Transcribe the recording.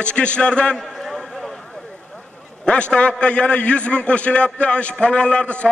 Ichki ishlardan bosh tovoqqa yana 100 ming qo'shilyapti. Ana shu polvonlarni.